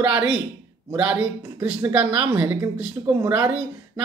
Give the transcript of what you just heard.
मुरारी, मुरारी कृष्ण का नाम है, लेकिन कृष्ण को मुरारी।